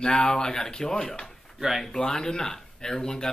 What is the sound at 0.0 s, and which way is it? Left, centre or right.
Speech, centre.